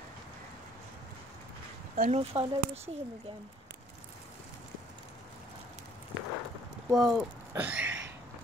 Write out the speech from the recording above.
I don't know if I'll ever see him again. Well,